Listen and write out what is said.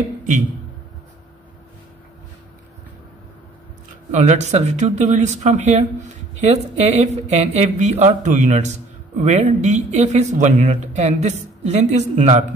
FE. Now let's substitute the values from here. Here AF and FB are 2 units, where DF is 1 unit and this length is not.